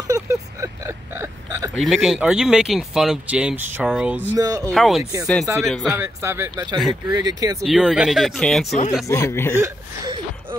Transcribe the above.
Are you making fun of James Charles? No. How insensitive. Stop it, stop it, stop it. Not trying to get, we're gonna get canceled. You are gonna get canceled, Xavier.